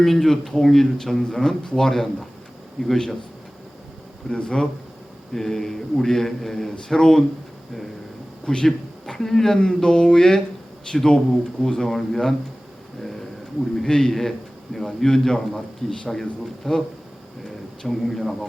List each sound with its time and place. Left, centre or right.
0.0 s a man's voice: centre
4.3 s mantra: left
5.3 s a man's voice: centre
8.4 s speech: centre
9.6 s mantra: centre
11.7 s a man's voice: centre
13.8 s a man's voice: centre
16.7 s mantra: centre
17.8 s speech: centre